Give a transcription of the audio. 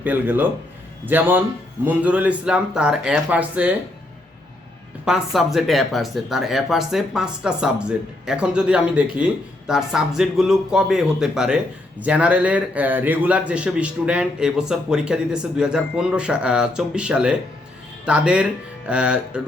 পেল গেল। যেমন মঞ্জুরুল ইসলাম, তার অ্যাপ আসছে 5 সাবজেক্টে অ্যাপ আসছে, তার অ্যাপ আসছে 5টা সাবজেক্ট। এখন যদি আমি দেখি তার সাবজেক্টগুলো কবে হতে পারে, জেনারেলের রেগুলার যেসব স্টুডেন্ট এবছর পরীক্ষা দিতেছে 2015-24 সালে, তাদের।